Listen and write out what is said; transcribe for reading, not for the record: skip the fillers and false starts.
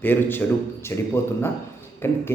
పేరు చెడిపోతున్నా కానీ.